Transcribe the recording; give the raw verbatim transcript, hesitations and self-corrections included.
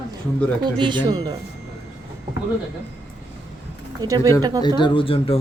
সুন্দর একটা খুবই ডিজাইন। সুন্দর। এটার ওয়েটটা কত? এটার ওজনটা।